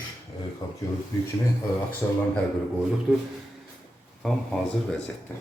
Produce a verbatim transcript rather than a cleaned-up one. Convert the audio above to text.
E, göründüyü kimi e, aksesuarların hər biri qoyulubdur. Tam hazır vəziyyətdə.